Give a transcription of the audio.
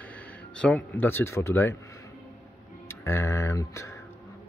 So that's it for today, and